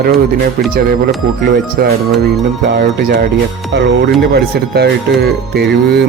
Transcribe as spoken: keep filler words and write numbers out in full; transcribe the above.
ഇതിനെ പിടിച്ച് അതേപോലെ കൂട്ടിൽ വെച്ചതായിരുന്നു. വീണ്ടും താഴോട്ട് ചാടിയ. ആ റോഡിന്റെ പരിസരത്തായിട്ട് തെരുവ്.